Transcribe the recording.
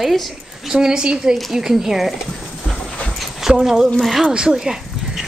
So I'm gonna see if you can hear it. It's going all over my house. Holy crap.